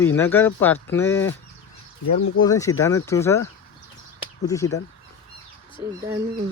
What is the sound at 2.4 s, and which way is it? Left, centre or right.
Speech, centre.